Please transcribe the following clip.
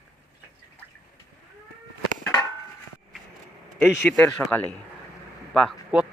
এই শীতের সকালে বাহ, কত।